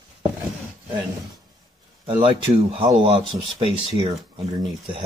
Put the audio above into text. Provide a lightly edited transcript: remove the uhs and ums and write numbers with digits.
And I like to hollow out some space here underneath the